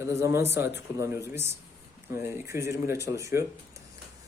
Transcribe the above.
Ya da zaman saati kullanıyoruz biz. 220 ile çalışıyor.